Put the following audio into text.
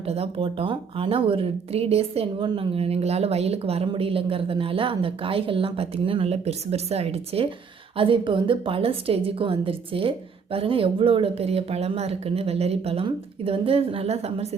தான் போட்டோம். ஆனால் ஒரு 3 டேஸ் என்னவோ நாங்கள் எங்களால் வயலுக்கு வர முடியலங்கிறதுனால அந்த காய்கள்லாம் பார்த்திங்கன்னா நல்லா பெருசு பெருசாக ஆகிடுச்சு. அது இப்போ வந்து பழ ஸ்டேஜுக்கும் வந்துருச்சு. பாருங்கள் எவ்வளோ எவ்வளோ பெரிய பழமாக இருக்குன்னு வெள்ளரி பழம். இது வந்து நல்லா சம்மர்.